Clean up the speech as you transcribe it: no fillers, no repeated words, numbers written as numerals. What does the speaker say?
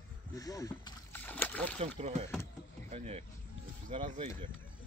Podciąg trochę. Heniek, bo ci zaraz zejdzie.